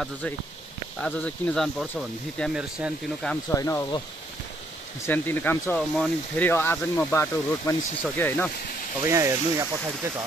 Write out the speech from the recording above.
आज चाहिँ किन जानुपर्छ भनेदेखि त्यहाँ मेरो सानोतिनो काम छ होइन। अब सानोतिनो काम छ, म अनि फेरि आज नि म बाटो रोडमा निस्किसकेँ होइन। अब यहाँ हेर्नु, यहाँ पछाडि चाहिँ।